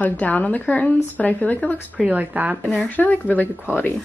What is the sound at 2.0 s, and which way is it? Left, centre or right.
Speech, centre.